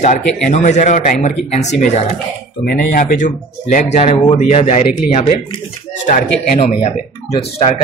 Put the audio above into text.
Star के NO में जा रहा है और टाइमर की एनसी में जा रहा है। तो मैंने यहाँ पे जो ब्लैक जा रहा है वो दिया डायरेक्टली यहाँ पे स्टार के एनओ में। यहाँ पे जो स्टार का।